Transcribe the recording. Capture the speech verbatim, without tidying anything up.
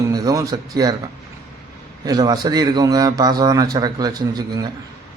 மிகவும் சக்தியாக இருக்கும். இதில் வசதி இருக்கவங்க பாசாதன சரக்கில் செஞ்சுக்குங்க.